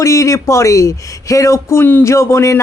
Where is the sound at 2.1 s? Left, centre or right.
Left.